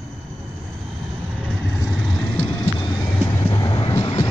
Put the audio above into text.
(no speech)